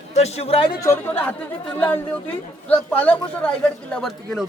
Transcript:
तर शिवरायाने छोटे छोटे हातीची पिल्लं आणली होती, तर पालकपासून रायगड किल्ल्यावरती गेलं होतं.